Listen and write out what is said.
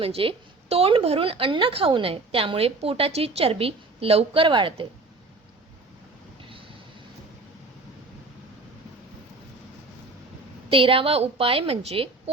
म्हणजे तोंड भरून अन्न खाऊ नये, त्यामुळे पोटाची चरबी लवकर वाढते. 13वा उपाय म्हणजे.